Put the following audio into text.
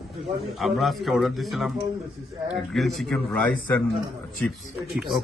আমরা আজকে অর্ডার দিয়েছিলাম grill chicken, rice and chips.